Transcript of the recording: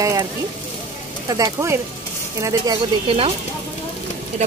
আর কি। তা দেখো, এনাদেরকে একবার দেখে নাও। এটা।